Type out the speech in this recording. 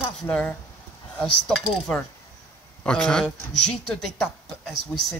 Traveler, a stopover. Okay. Gîte d'étape, as we said.